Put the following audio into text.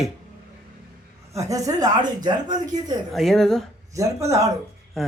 ಹೆಸರಲ್ಲಿ ಹಾಡು, ಜನಪದ ಗೀತೆ ಅದು. ಏನದು? ಜನಪದ ಹಾಡು.